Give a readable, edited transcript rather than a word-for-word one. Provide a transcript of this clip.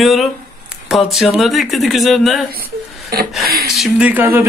Patlıcanları da ekledik üzerine. Şimdi galiba.